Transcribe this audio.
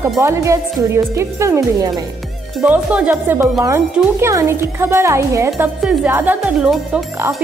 Bollywood studios की फिल्मी दुनिया में। दोस्तों, जब से बलवान 2 के आने की खबर आई है तब से ज्यादातर लोग तो काफी